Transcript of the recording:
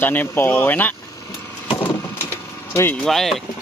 Jane po enak. Wih, iwake.